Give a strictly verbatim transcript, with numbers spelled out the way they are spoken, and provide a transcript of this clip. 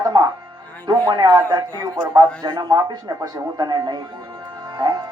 તું મને આ ધરતી ઉપર બાપ જન્મ આપીશ ને પછી હું તને નહીં ભૂલું. હે.